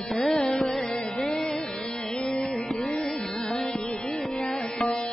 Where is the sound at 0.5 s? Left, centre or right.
Centre; by 3.0 s left.